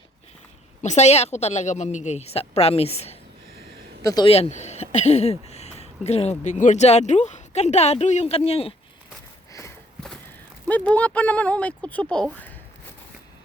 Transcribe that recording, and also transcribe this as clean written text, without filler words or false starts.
Masaya ako talaga mamigay. Sa promise. Totoo yan. Grabe. Gordyado. Kandado yung kanyang. May bunga pa naman oh. May kutso pa oh.